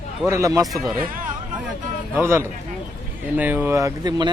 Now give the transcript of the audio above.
ಊರೆಲ್ಲ ಮಸ್ತ್ ಅದಾವ ರೀ, ಹೌದಲ್ರಿ? ಇನ್ನು ಇವು ಅಗದಿ ಮನೆ.